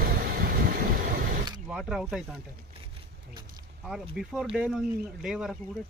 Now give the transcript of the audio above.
Water out అవుతా ఉంటుంది. Are before day నుండి డే వరకు కూడా.